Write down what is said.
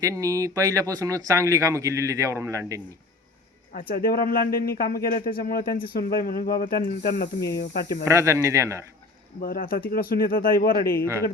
त्यांनी पहिल्यापासूनच चांगली कामं केलेली देवराम लांडेंनी. अच्छा, देवराम लांडेंनी कामं केलं त्याच्यामुळे त्यांची सुनबाई म्हणून बाबा त्यांना तुम्ही पाठिंबा द्या. प्राधान्य देणार. बरं, आता तिकडं सुनीताताई बोराडे तिकडे.